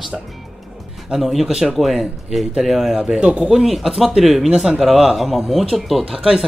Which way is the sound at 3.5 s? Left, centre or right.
Centre.